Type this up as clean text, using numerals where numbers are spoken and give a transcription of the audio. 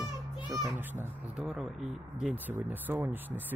Все, конечно, здорово. И день сегодня солнечный.